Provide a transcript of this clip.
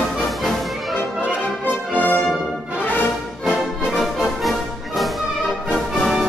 (no speech)